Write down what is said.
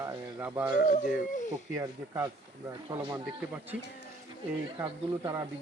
Rubber যে প্রক্রিয়ার যে কাজ আমরা চলমান দেখতে পাচ্ছি, এই কাজগুলো তারা।